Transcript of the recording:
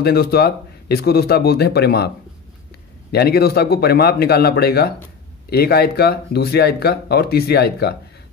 हैं दोस्तों आप इसको दोस्तों आप बोलते हैं परिमाप। यानी कि दोस्तों आपको परिमाप निकालना पड़ेगा एक आयत का, दूसरी आयत का और तीसरी आयत का।